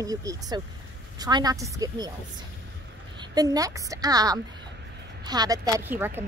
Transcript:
You eat. So try not to skip meals. The next habit that he recommends.